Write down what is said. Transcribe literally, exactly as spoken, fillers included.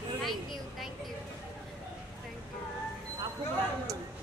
Thank you, thank you, thank you. आपको बुलाया।